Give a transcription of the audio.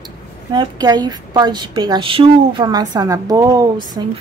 Né? Porque aí pode pegar chuva, amassar na bolsa, enfim.